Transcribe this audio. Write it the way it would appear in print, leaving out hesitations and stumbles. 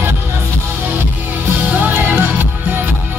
Con le battute.